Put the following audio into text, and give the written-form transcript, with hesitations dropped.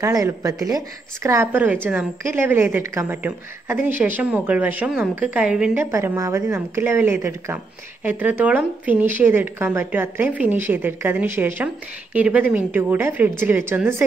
എളുപ്പത്തിൽ സ്ക്രാപ്പർ വെച്ച് നമുക്ക് ലെവൽ ചെയ്തെടുക്കാൻ പറ്റും. അതിനുശേഷം മുകൾ വശം നമുക്ക് കഴിവിന്റെ പരമാവധി നമുക്ക് ലെവൽ ചെയ്തെടുക്കാം. എത്രത്തോളം ഫിനിഷ് ചെയ്തെടുക്കാൻ പറ്റുമോ അത്രയും ഫിനിഷ് ചെയ്തെടുക്കുക. അതിനുശേഷം 20 മിനിറ്റ് കൂടെ ഫ്രിഡ്ജിൽ വെച്ചൊന്ന് സെറ്റ്.